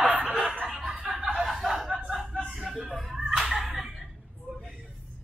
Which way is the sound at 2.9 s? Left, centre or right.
Centre.